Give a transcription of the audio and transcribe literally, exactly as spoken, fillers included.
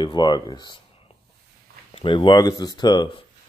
Vargas. Rey Vargas is tough.